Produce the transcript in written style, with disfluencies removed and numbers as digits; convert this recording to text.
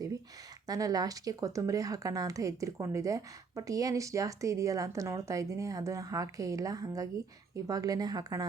ನಾನು ಲಾಸ್ಟ್ಗೆ ಕೊತ್ತಂಬರಿ ಹಾಕೋಣ ಅಂತ ಎತ್ತಿಟ್ಕೊಂಡಿದ್ದೆ. ಬಟ್ ಏನು ಇಷ್ಟು ಜಾಸ್ತಿ ಇದೆಯಲ್ಲ ಅಂತ ನೋಡ್ತಾ ಇದ್ದೀನಿ, ಅದನ್ನು ಹಾಕೇ ಇಲ್ಲ. ಹಾಗಾಗಿ ಇವಾಗಲೇ ಹಾಕೋಣ.